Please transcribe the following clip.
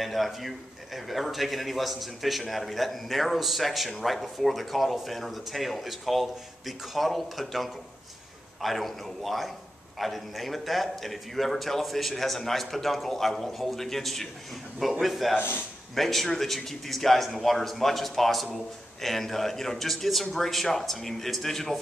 And if you have ever taken any lessons in fish anatomy, that narrow section right before the caudal fin or the tail is called the caudal peduncle. I don't know why. I didn't name it that, and if you ever tell a fish it has a nice peduncle, I won't hold it against you. But with that, make sure that you keep these guys in the water as much as possible, and you know, just get some great shots. I mean, it's digital.